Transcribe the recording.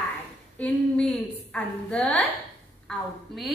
In means andar, out means.